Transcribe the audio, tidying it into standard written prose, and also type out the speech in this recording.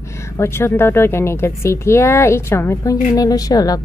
Ua tsaug ntau rau cov niam cov txiv thiab ib tsoom me phooj ywg nej lub sij hawm los.